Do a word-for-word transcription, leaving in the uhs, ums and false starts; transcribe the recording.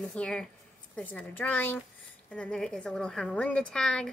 Here, there's another drawing, and then there is a little Hermelinda tag.